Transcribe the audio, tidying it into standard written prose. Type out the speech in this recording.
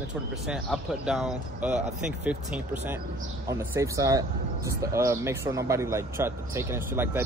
20%. I put down, I think 15% on the safe side, just to make sure nobody like tried to take it and shit like that.